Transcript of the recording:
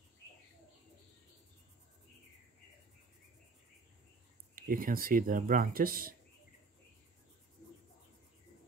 You can see the branches.